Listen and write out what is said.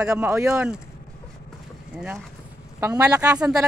Taga Maoyon. Ano? Pangmalakasan talaga.